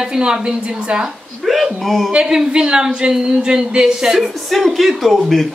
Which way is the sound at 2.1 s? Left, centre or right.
Right.